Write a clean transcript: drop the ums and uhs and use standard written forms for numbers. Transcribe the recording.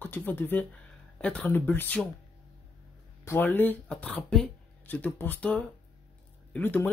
Côte d'Ivoire devait être en ébullition pour aller attraper cet imposteur et lui demander.